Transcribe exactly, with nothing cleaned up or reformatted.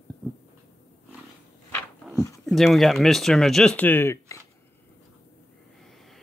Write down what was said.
Then we got Mister Majestic.